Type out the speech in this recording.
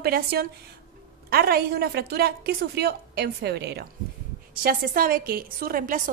Operación a raíz de una fractura que sufrió en febrero. Ya se sabe que su reemplazo